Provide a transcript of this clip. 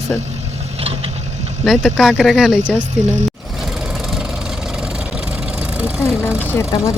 नाही तर काकऱ्या घालायच्या असतील ना. इथं आहे ना शेतामध्ये.